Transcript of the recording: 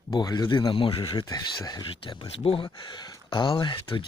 Бо людина може жити все життя без Бога, але тоді.